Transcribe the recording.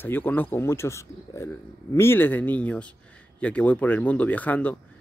Yo conozco muchos, miles de niños, ya que voy por el mundo viajando.